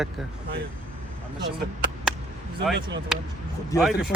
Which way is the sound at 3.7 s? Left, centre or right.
Centre.